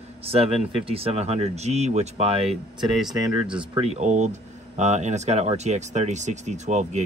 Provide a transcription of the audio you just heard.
7 5700G, which by today's standards is pretty old, and it's got an RTX 3060 12 gig.